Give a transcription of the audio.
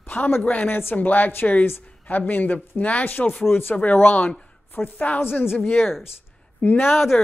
Pomegranates and black cherries have been the national fruits of Iran for thousands of years. Now they're